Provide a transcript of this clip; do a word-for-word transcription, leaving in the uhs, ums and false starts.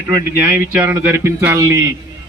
న్యాయ విచారణ జరిపించాలని.